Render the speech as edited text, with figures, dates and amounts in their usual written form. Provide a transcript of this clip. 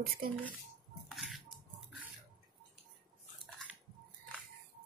इसके अंदर।